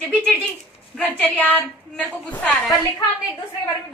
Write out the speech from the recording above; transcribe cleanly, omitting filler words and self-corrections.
भी चिढ़ घर चल यार, मेरे को गुस्सा आ रहा है। पर लिखा हमने एक दूसरे के बारे में।